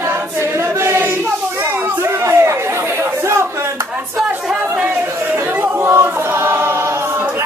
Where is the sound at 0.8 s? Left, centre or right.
Right.